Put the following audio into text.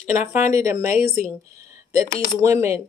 And I find it amazing that these women